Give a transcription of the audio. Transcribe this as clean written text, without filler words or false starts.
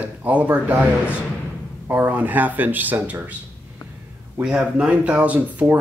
All of our diodes are on half-inch centers. We have 9,400.